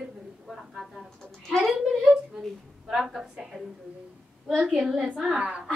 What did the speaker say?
Xiriir ma lihid? Walaalka bas xiriirooday. Walaalkeena le saa.